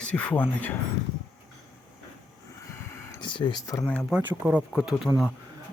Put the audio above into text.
Сифонить. З цієї сторони я бачу коробку, тут воно.